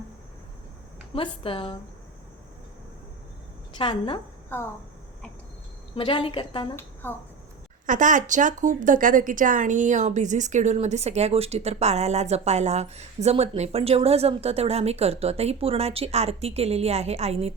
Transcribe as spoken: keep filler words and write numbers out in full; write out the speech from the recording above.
मस्त, छान ना? हो. मजा आली करताना? हो. आता आजच्या खूप धकाधकीच्या आणि बिझी स्केड्यूलमध्ये सगळ्या गोष्टी तर पाळायला जपायला जमत नाही, पण जेवढं जमतं तेवढं आम्ही करतो. आता ही पुरणाची आरती केलेली आहे आईने.